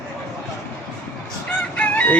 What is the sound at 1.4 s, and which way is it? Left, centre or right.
Crowing, left.